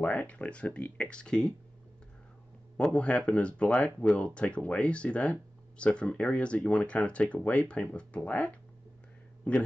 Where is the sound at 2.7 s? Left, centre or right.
Centre.